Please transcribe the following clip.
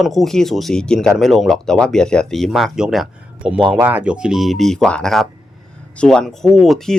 คู่ขี้สูสีกินกันไม่ลงหรอกแต่ว่าเบียดเสียดสีมากยกเนี่ยผมมองว่าหยกคีรีดีกว่านะครับ ส่วนคู่ที่